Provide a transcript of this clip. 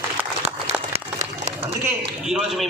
అందుకే ఈరోజు మేము.